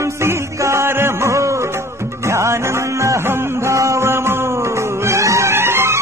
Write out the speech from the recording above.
സ്വീകാരമോ ഞാനെന്ന അഹംഭാവമോ?